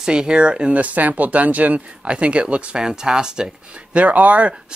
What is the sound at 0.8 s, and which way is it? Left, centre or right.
Speech, right.